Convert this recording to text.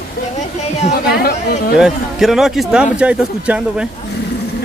Quiere no, aquí está, muchacha, está escuchando, ve.